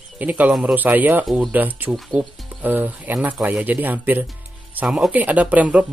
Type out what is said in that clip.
Ini kalau menurut saya udah cukup enak lah ya. Jadi hampir sama. Oke, ada frame drop.